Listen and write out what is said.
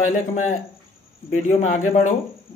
पहले कि मैं वीडियो में आगे बढ़ूँ,